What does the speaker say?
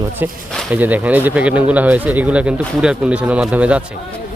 হচ্ছে। এই যে দেখেন, এই যে প্যাকেটিংগুলো হয়েছে, এগুলো কিন্তু কুরিয়ার কন্ডিশনের মাধ্যমে যাচ্ছে।